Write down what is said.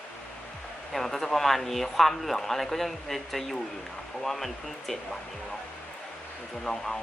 เนี่ยมันก็จะประมาณนี้ความเหลืองอะไรก็ยังจะอยู่อยู่นะ เพราะว่ามันเพิ่ง7 วันเองเนาะ เดี๋ยวจะลองเอา